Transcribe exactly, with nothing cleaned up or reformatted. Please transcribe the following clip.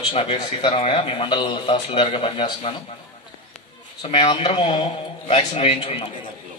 నా పేరు సీతారామయ్య, మీ మండల తహసీల్దార్గా పనిచేస్తున్నాను. సో మేమందరము వ్యాక్సిన్ వేయించుకున్నాం.